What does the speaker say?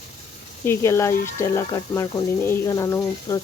ಹೀಗೆಲ್ಲ ಇಷ್ಟೆಲ್ಲ ಕಟ್ ಮಾಡ್ಕೊಂಡಿನಿ. ಈಗ ನಾನು.